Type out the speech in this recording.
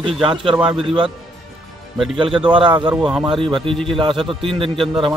की जांच करवाएं विधिवत मेडिकल के द्वारा। अगर वो हमारी भतीजी की लाश है तो 3 दिन के अंदर।